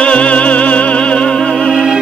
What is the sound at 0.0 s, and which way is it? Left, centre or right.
Music, left.